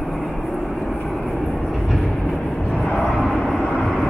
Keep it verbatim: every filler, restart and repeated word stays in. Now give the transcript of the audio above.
(no speech)